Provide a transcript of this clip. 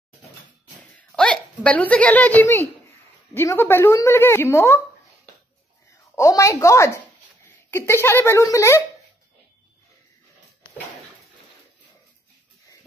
ओए बैलून से खेल रहा है जिमी, जिमी को बैलून मिल गए। जिमो, ओ my God, कितने सारे बैलून मिले।